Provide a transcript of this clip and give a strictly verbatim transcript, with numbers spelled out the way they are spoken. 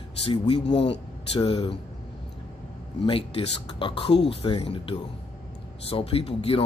See, we want to make this a cool thing to do. So people get on.